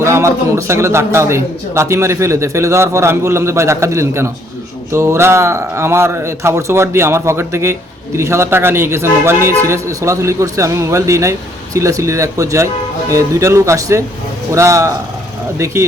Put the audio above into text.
ওরা আমার মোটরসাইকেলে ধাক্কা দেয়, লাথি মেরে ফেলে দেয়। ফেলে দেওয়ার পর আমি বললাম যে ভাই ধাক্কা দিলেন কেন? তো ওরা আমার থাবড় চোবড় দিয়ে আমার পকেট থেকে 30,000 টাকা নিয়ে গেছে, মোবাইল নিয়ে সিরিয়াস সোলাসুলি করছে। আমি মোবাইল দিই নাই। চিল্লাচিল্লির এক পর্যায়ে দুইটা লোক আসছে, ওরা দেখি।